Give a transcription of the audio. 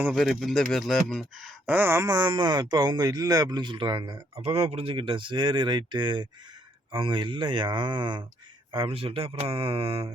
அவங்க பேர் இப்போ இந்த பேரில் அப்படின்னு. ஆ ஆமாம் ஆமாம், இப்போ அவங்க இல்லை அப்படின்னு சொல்கிறாங்க. அப்போ தான் புரிஞ்சுக்கிட்டேன், சரி ரைட்டு, அவங்க இல்லையா அப்படின்னு சொல்லிட்டு அப்புறம்.